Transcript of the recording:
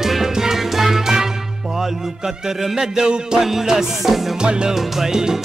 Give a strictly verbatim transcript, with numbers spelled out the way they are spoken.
පාලු කතර මැද උපන් ලස්සන මල ඔබයි.